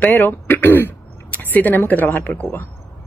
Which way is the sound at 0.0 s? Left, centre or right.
Left.